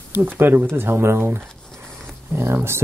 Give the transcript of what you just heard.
Looks better with his helmet on. And I'm